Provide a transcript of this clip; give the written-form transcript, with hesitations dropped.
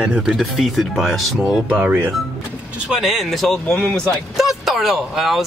Have been defeated by a small barrier. Just went in, this old woman was like, "Dotoro!" And I was